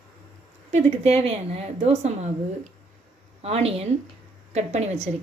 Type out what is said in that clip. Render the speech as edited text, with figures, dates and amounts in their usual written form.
இப்போ இதுக்கு தேவையான தோசை மாவு, ஆனியன் கட் பண்ணி வச்சுருக்கேன்.